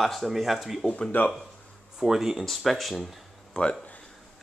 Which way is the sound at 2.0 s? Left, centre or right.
Centre.